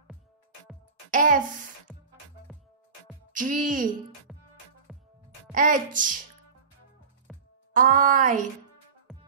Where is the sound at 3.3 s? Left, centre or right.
Centre.